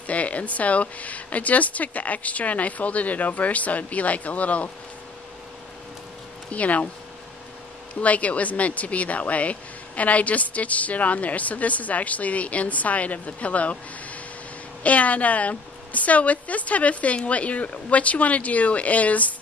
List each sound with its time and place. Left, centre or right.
0.0 s speech: left
6.5 s speech: left
8.0 s speech: left